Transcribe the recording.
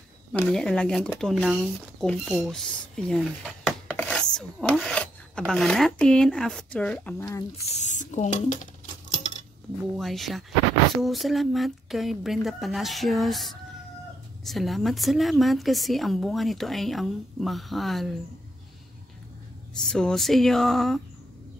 Mamaya lalagyan ko to ng compost. Ayan. So, abangan natin after a month kung buhay siya. So, salamat kay Brenda Palacios. Salamat, salamat kasi ang bunga nito ay ang mahal. So, see you.